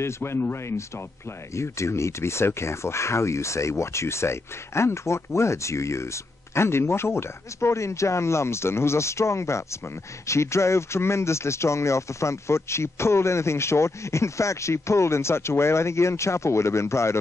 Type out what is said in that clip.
Is when rain stopped playing. You do need to be so careful how you say what you say, and what words you use, and in what order. This brought in Jan Lumsden, who's a strong batsman. She drove tremendously strongly off the front foot. She pulled anything short. In fact, she pulled in such a way I think Ian Chappell would have been proud of.